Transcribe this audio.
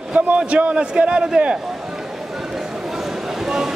Come on, John, let's get out of there.